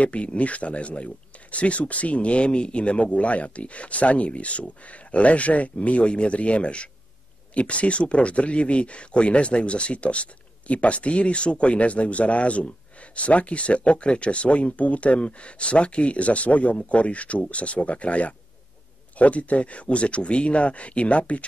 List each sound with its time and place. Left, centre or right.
0.0 s speech: left